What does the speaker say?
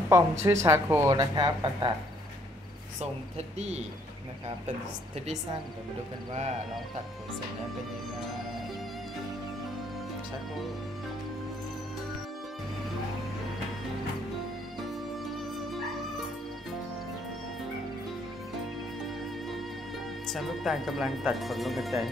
ปอมชื่อชาโคนะครับมาตัด ทรงเท็ดดี้นะครับเป็นเท็ดดี้สั้นเดี๋ยวมาดูกันว่าน้องตัดขนเสร็จแล้วเป็นยังไง ชาโค ช่างลูกตาลกำลังตัดขนลงกรรไกร